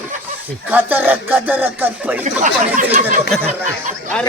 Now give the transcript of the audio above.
கதற கதற கற்பழித்து கொலை செய்திருக்கிறார்.